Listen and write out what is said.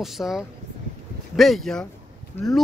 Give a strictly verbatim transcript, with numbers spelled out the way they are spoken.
Bella.